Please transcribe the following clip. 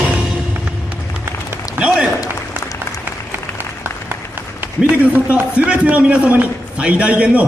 直れ。見てくださった全ての皆様に最大限の。